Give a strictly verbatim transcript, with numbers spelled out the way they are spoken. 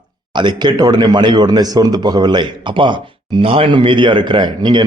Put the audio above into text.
அதை கேட்ட உடனே மனைவி உடனே சோர்ந்து போகவில்லை. அப்பா, நான் இன்னும் மீதியா இருக்கிறேன், நீங்க.